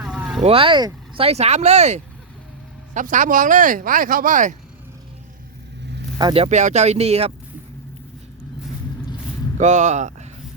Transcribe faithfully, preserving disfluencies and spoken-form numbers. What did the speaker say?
โอ้ยใส่สามเลย สามสามออกเลยไปเข้าไป อ่ะเดี๋ยวไปเอาเจ้าอินดี้ครับ ก็